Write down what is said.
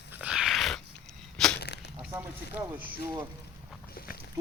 А саме цікаве, що